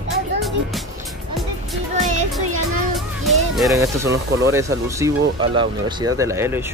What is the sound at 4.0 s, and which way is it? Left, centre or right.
Speech, centre.